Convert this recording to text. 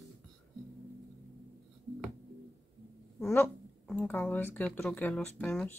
Nu, gal visgi drugelius paimsiu.